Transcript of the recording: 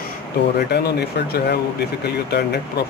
तो return on effort जो है वो बेसिकली होता है नेट प्रॉफिट।